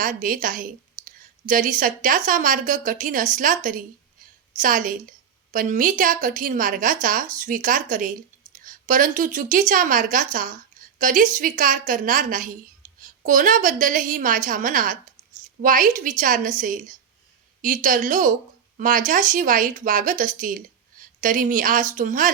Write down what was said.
देत आहे. जरी सत्याचा मार्ग कठीण असला तरी चालेल, पण मी त्या कठीण मार्गाचा स्वीकार करेल, परंतु चुकीच्या मार्गाचा कधीच स्वीकार करणार नाही. कोणाबद्दलही माझ्या मनात वाईट विचार नसेल. इतर लोक माझ्याशी वाईट वागत असतील तरी मी आज तुम्हाला.